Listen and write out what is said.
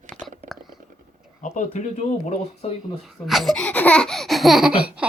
아빠 들려줘. 뭐라고 속삭이구나 속삭여.